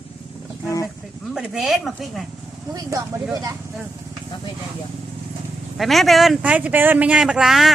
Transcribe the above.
มันบ่ได้เผ็ด หมากพริกนะ หมากพริกดองบ่ได้เผ็ดได้ เออ หมากเผ็ดอย่างเดียว ไปแม่ไปเอิ้น ไผสิไปเอิ้นแม่ใหญ่บักหลา